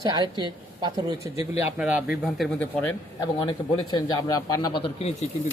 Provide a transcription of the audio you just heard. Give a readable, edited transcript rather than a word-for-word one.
আরেকটি পাথর রয়েছে যেগুলি আপনারা বিভ্রান্তের মধ্যে পড়েন এবং অনেকে বলেছেন যে আমরা পান্না পাথর কিনেছি কিন্তু।